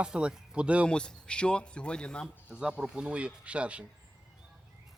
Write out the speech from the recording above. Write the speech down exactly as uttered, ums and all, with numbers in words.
Подивимось, що сьогодні нам запропонує шершень.